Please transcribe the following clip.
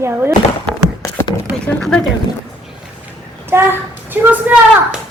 하고요. 자, 찍었습니다.